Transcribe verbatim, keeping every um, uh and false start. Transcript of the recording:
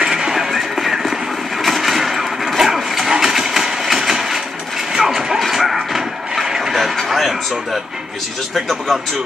I'm dead. I am so dead. Because he just picked up a gun too.